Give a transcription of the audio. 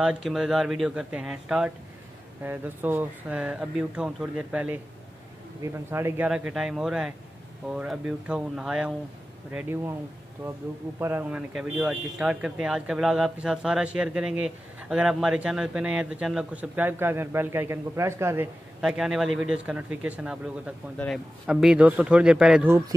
आज की मज़ेदार वीडियो करते हैं स्टार्ट। दोस्तों अभी उठा हूँ थोड़ी देर पहले, तकरीबन 11:30 के टाइम हो रहा है और अभी उठा हूँ, नहाया हूँ, रेडी हुआ हूँ, तो अब ऊपर आया हूँ। मैंने कहा वीडियो आज की स्टार्ट करते हैं। आज का व्लॉग आपके साथ सारा शेयर करेंगे। अगर आप हमारे चैनल पर नए हैं तो चैनल को सब्सक्राइब कर दें और बेल के आइकन को प्रेस कर दें ताकि आने वाली वीडियोज़ का नोटिफिकेशन आप लोगों तक पहुँचता रहे। अभी दोस्तों थोड़ी देर पहले धूप थी।